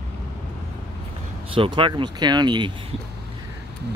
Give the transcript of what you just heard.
So Clackamas County